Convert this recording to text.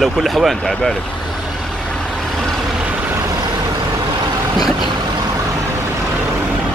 لو كل حوان تاع بالك.